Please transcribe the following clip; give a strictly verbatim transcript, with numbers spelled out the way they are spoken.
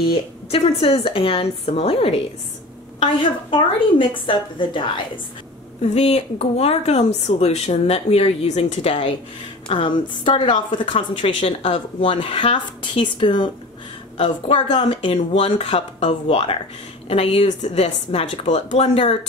Differences and similarities. I have already mixed up the dyes. The guar gum solution that we are using today um, started off with a concentration of one half teaspoon of guar gum in one cup of water. And I used this Magic Bullet blender.